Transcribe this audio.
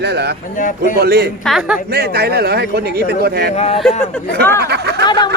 แล้วเหรอคุณบอลลี่ แน่ใจแล้วเหรอให้คนอย่างนี้เป็นตัวแทน ก็ต้อง